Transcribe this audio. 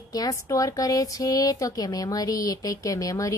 ક્યાં સ્ટોર કરે છે? તો કે મેમરી, એટલે કે મેમરી.